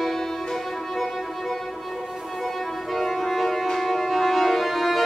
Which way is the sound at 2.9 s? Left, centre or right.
Centre.